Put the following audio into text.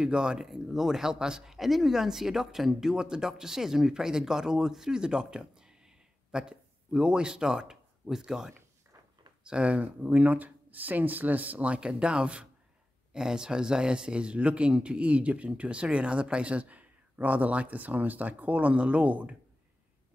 God, Lord, help us. And then we go and see a doctor and do what the doctor says, and we pray that God will work through the doctor. But we always start with God. So we're not senseless like a dove, as Hosea says, looking to Egypt and to Assyria and other places. Rather like the psalmist, I call on the Lord.